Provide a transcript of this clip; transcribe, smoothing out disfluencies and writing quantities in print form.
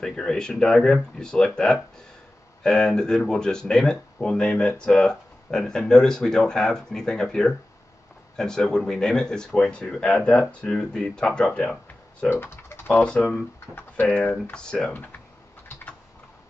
Configuration diagram. You select that, and then we'll just name it. We'll name it, and notice we don't have anything up here. And so when we name it, it's going to add that to the top drop down. So awesome fan sim.